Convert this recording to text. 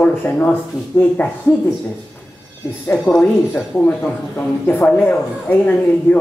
Όλος ενώθηκε και οι ταχύτητες της εκροής, ας πούμε, των κεφαλαίων έγιναν.